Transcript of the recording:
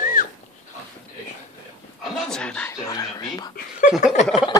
Confrontational, Dale. I'm not the one staring at me.